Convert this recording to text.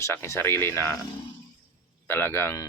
Sa aking sarili na talagang.